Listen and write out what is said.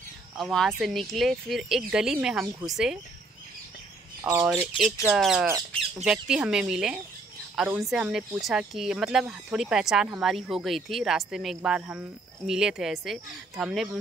और वहाँ से निकले, फिर एक गली में हम घुसे और एक व्यक्ति हमें मिले और उनसे हमने पूछा कि मतलब थोड़ी पहचान हमारी हो गई थी, रास्ते में एक बार हम मिले थे ऐसे, तो हमने।